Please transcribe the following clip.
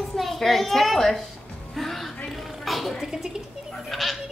Very ticklish.